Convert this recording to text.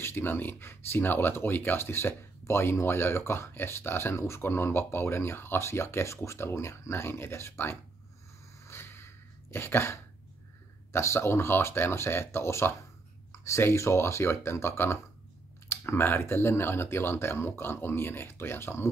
Niin sinä olet oikeasti se vainoaja, joka estää sen uskonnon vapauden ja asiakeskustelun ja näin edespäin. Ehkä tässä on haasteena se, että osa seisoo asioiden takana määritellen ne aina tilanteen mukaan omien ehtojensa mukaan.